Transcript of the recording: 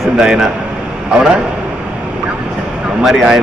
ఆయన, అవునా? మరి ఆయన.